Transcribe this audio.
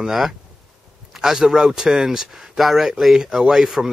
There. As the road turns directly away from